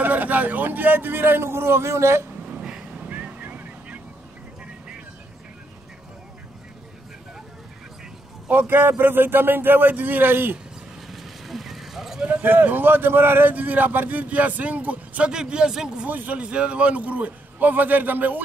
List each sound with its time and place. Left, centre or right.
0.0 s a man's voice: right
2.4 s a sound: centre
3.1 s vehicle: right
8.5 s a man's voice: right
11.1 s vehicle: centre
12.2 s a man's voice: right; by 16.1 s centre
16.1 s a man's voice: right